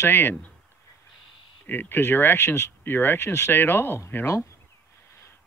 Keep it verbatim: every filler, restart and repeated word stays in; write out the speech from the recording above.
Saying, because your actions, your actions say it all, you know?